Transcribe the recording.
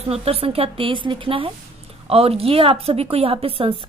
प्रश्नोत्तर संख्या 23 लिखना है और ये आप सभी को यहाँ पे।